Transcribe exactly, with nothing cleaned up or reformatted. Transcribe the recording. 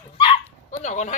Con nhỏ còn hai.